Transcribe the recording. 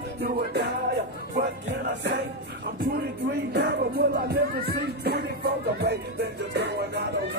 Do or die. What can I say? I'm 23 now, but will I live to see 24? The way things are going, I don't know.